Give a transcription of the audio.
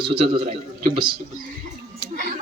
सुचतच राहील. चुप बस.